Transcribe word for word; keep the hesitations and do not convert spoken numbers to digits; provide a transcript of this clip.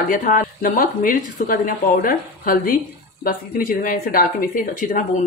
दिया था, नमक, मिर्च, सूखा धनिया पाउडर, हल्दी, बस इतनी चीज़ें मैं इसे डाल के मैं इसे अच्छी तरह भून।